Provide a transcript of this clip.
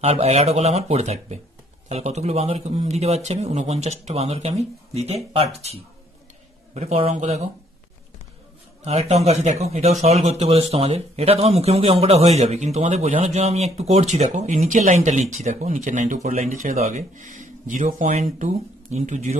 আর 11টা কলা আমার পড়ে থাকবে। তাহলে কতগুলো বাঁদর দিতে পারছি আমি? 49টা বাঁদরকে আমি দিতে পারছি। এবারে পরের অঙ্ক দেখো, আরেকটা অঙ্ক আছে দেখো, এটাও সরল করতে বলেছে তোমাদের। এটা তোমার মুখে মুখে অঙ্কটা হয়ে যাবে, কিন্তু তোমাদের বোঝানোর জন্য আমি একটু করছি। দেখো এই নিচের লাইনটা নিচ্ছি, দেখো নিচের লাইনটা, উপরের লাইনটা ছেড়ে দাও আগে। 0.2 into 0।